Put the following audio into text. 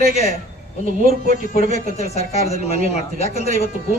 ಒಂದು 3 ಕೋಟಿ ಕೊಡಬೇಕು ಅಂತ ಹೇಳಿ ಸರ್ಕಾರದಲ್ಲಿ ಮನವಿ ಮಾಡ್ತೀವಿ. ಯಾಕಂದ್ರೆ ಇವತ್ತು ಭೂಮಿ.